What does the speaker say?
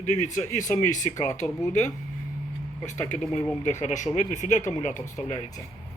Дивіться, і самий секатор буде. Ось так, я думаю, вам буде хорошо видно. Сюди акумулятор вставляється.